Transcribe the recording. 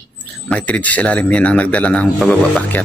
May thread sa ilalim, yan ang nagdala ng pababa paakyat.